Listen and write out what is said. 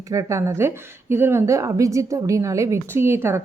சீக்ரெட்டானது. இதில் வந்து அபிஜித் அப்படின்னாலே வெற்றியை தர.